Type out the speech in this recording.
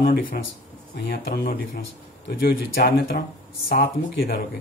Difference, અહીંયા 3નો difference. તો જોજો, 4 ને 3 7 મૂકીએ ધારો કે.